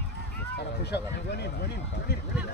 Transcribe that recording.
Gotta push up and run in, run in, run in, run in.